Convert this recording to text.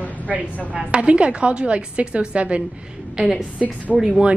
Ready so fast. I think I called you like 6:07, and at 6:41.